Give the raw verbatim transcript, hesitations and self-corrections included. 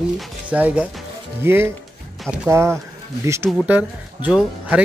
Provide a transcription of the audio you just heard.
जाएगा। ये आपका डिस्ट्रीब्यूटर जो हर एक।